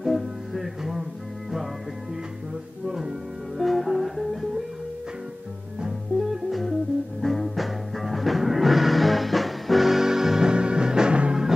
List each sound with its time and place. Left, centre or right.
0.0 s music: centre
2.9 s music: centre
3.5 s music: centre
5.8 s music: centre
7.2 s music: centre
10.5 s music: right